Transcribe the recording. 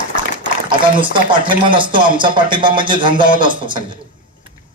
आता नुसता पाठिंबा नसतो, आमचा पाठिंबा म्हणजे झंझावात असतो संजय.